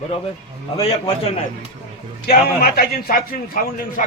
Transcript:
બરોબર. હવે એક વચન આવ્યું કે હું માતાજીની સાક્ષી, સાઉન્ડની.